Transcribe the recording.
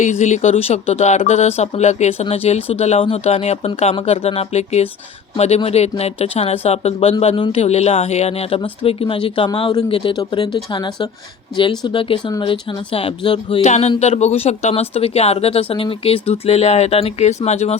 Easily करू शकतो. तर अर्धा तास आपल्या केसांना जेलसुद्धा लावून होतं आणि आपण कामं करताना आपले केस मध्ये मध्ये येत नाहीत. तर छान असं आपण बन बांधून ठेवलेलं आहे आणि आता मस्तपैकी माझी कामं आवरून घेते, तोपर्यंत छान असं जेलसुद्धा केसांमध्ये छान असं ॲब्झॉर्ब होईल. त्यानंतर बघू शकता, मस्तपैकी अर्ध्या तासाने मी केस धुतलेले आहेत आणि केस माझे मस्त.